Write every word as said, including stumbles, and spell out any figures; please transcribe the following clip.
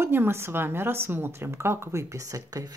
Сегодня мы с вами рассмотрим, как выписать коэффициент.